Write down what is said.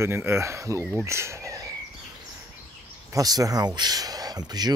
Turn into little woods. Past the house, and presume.